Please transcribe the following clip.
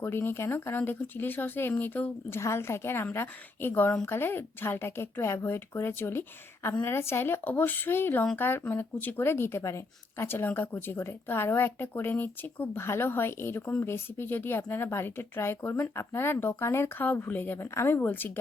করিনি কেন, কারণ দেখুন চিলি সসে এমনিতেও ঝাল থাকে, আর আমরা এই গরমকালে ঝালটাকে একটু অ্যাভয়েড করে চলি। আপনারা চাইলে অবশ্যই লঙ্কা মানে কুচি করে দিতে পারেন, কাঁচা লঙ্কা কুচি করে। তো আরও একটা করে নিচ্ছি, খুব ভালো হয় এইরকম রেসিপি যদি আপনারা বাড়িতে ট্রাই করবেন, আপনারা দোকানের খাওয়া ভুলে যাবেন। আমি বলছি।